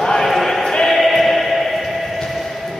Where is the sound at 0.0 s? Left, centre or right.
Centre.